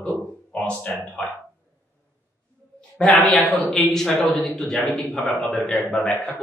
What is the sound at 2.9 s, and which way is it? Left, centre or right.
Speech, centre.